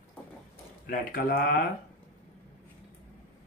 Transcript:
Red color.